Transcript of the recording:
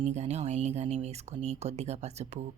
కానీ ఆయిల్ని కానీ వేసుకొని కొద్దిగా పసుపు.